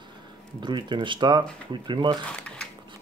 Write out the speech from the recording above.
Другите неща, които имах,